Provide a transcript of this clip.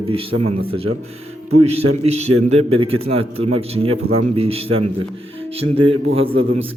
Bir işlem anlatacağım. Bu işlem iş yerinde bereketini arttırmak için yapılan bir işlemdir. Şimdi bu hazırladığımız